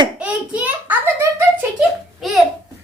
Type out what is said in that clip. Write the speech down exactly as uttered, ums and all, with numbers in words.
İki. Abla dur dur çekil. Bir.